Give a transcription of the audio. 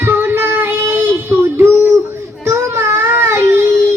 এই শুধু তোমারই।